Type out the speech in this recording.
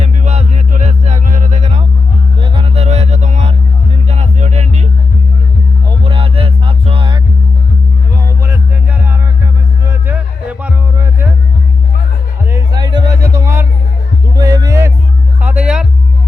MP বাস নিয়ে চলে এসেছে, এক নজরে দেখে নাও। তো এখানেতে রয়েছে তোমার তিনখানা CO20, ওপরে আছে 701 এবং ওপরে স্ট্রেঞ্জারে আরও একটা মেশিন রয়েছে, এপারেও রয়েছে। আর এই সাইডে রয়েছে তোমার দুটো ABX 7000।